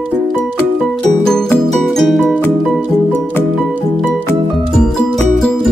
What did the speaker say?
(no speech)